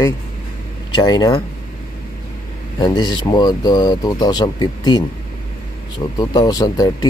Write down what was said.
China. And this is more the 2015. So 2013.